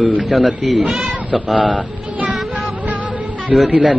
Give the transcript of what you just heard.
เจ้าหน้าที่สภา เรือที่แล่น